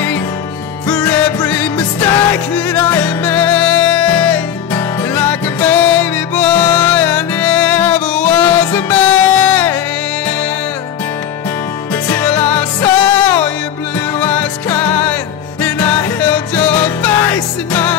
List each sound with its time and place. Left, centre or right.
0.8 s music: centre
11.9 s music: centre